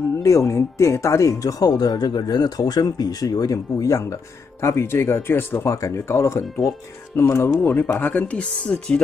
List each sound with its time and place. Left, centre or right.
0.2 s speech: left
4.6 s speech: left
5.7 s speech: left; by 8.7 s centre